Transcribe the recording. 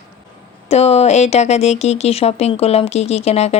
তো এই টাকা দিয়ে কি কি শপিং করলাম, কি কি কেনাকাটা।